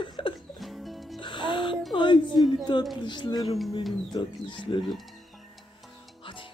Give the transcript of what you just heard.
Ay seni tatlışlarım benim tatlışlarım. Hadi.